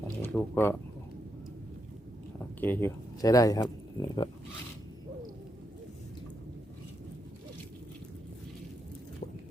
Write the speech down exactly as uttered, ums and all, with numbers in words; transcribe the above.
อันนี้ลูกก็ โอเคอยู่ใช้ได้ครับนี่ก็